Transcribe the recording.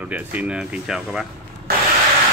Lục Địa xin kính chào các bác.